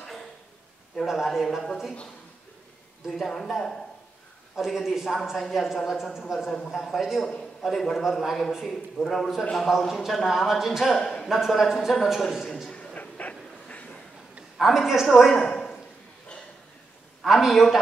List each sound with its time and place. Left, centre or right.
1.0 s a man's voice: centre
3.1 s a man's voice: centre
7.3 s a man's voice: centre
8.9 s a man's voice: centre
9.6 s a man's voice: centre
11.0 s a man's voice: centre
11.2 s a man's voice: centre
12.7 s a sound: left
14.6 s a man's voice: centre
15.3 s a sound: centre
17.2 s a man's voice: centre